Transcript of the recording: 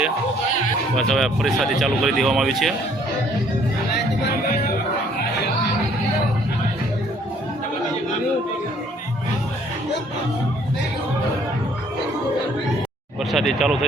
બસ હવે પ્રસાદી ચાલુ કરી દેવામાં આવી છે. પ્રસાદી ચાલુ થઈ.